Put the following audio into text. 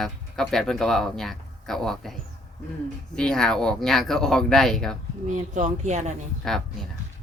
ครับ 98เพิ่นก็ว่าออกยากก็ออกได้ อืม 45ออกยากก็ออกได้ครับ มีสองเทียแล้วนี่ ครับนี่ล่ะ